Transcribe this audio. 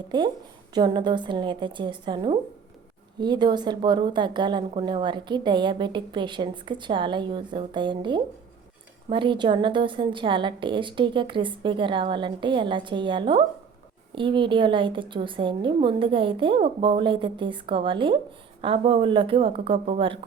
అయితే జొన్న దోశలను అయితే చేస్తాను. ఈ దోశలు బరువు తగ్గాలనుకునే వారికి, డయాబెటిక్ పేషెంట్స్కి చాలా యూజ్ అవుతాయండి. మరి జొన్న దోశలు చాలా టేస్టీగా, క్రిస్పీగా రావాలంటే ఎలా చేయాలో ఈ వీడియోలో అయితే చూసేయండి. ముందుగా అయితే ఒక బౌల్ అయితే తీసుకోవాలి. ఆ బౌల్లోకి ఒక కప్పు వరకు